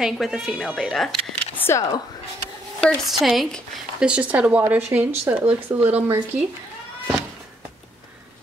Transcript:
Tank with a female betta. So, first tank, this just had a water change, so it looks a little murky.